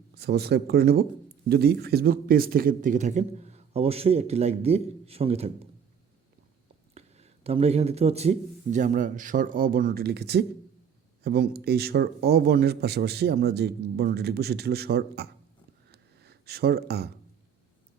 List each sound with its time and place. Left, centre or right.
0.1 s speech: right
6.9 s speech: right
15.9 s a sound: right